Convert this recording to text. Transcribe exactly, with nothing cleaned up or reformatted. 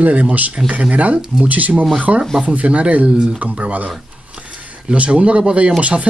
Le demos en general, muchísimo mejor va a funcionar el comprobador. Lo segundo que podríamos hacer